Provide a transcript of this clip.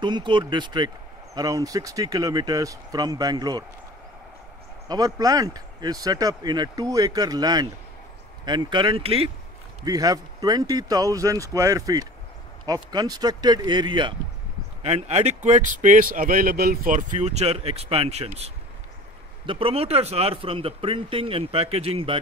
Tumkur district, around 60 kilometers from Bangalore. Our plant is set up in a 2-acre land and currently we have 20,000 square feet of constructed area and adequate space available for future expansions. The promoters are from the printing and packaging background.